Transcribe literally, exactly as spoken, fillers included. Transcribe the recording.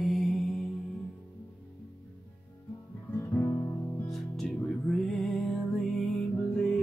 Do we really believe?